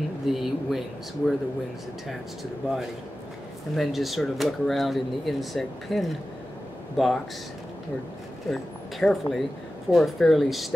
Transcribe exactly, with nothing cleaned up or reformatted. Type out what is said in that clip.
The wings, where the wings attach to the body. And then just sort of look around in the insect pin box or, or carefully for a fairly